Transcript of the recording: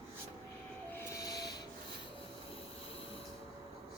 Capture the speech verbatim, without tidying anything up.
(no speech)